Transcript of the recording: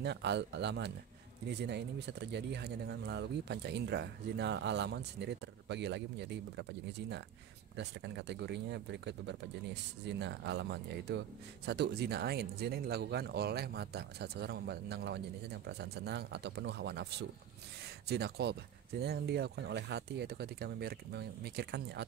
Alaman. Jenis zina ini bisa terjadi hanya dengan melalui panca indera. Zina alaman sendiri terbagi lagi menjadi beberapa jenis zina. Berdasarkan kategorinya, berikut beberapa jenis zina alaman, yaitu 1. Zina ain. Zina yang dilakukan oleh mata saat seseorang memandang lawan jenisnya dengan perasaan senang atau penuh hawa nafsu. Zina qalb. Zina yang dilakukan oleh hati, yaitu ketika memikirkannya.